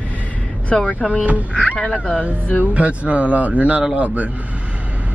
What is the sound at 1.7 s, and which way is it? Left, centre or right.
Speech, left.